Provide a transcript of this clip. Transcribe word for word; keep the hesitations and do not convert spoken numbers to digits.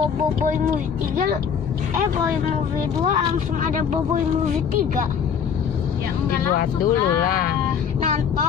Boboiboy Movie tiga, eh Boy Movie dua langsung ada Boboiboy Movie tiga. Ya enggak langsung Dibuat dulu lah. Nonton.